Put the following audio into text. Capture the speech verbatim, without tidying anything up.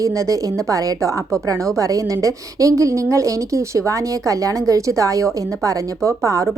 എന്ന് പറയട്ടോ. അപ്പോൾ പ്രണവ് പറയുന്നുണ്ട്, എങ്കിൽ നിങ്ങൾ എനിക്ക് ശിവാനിയെ കല്യാണം കഴിച്ചു തായോ എന്ന് പറഞ്ഞപ്പോൾ പാറു.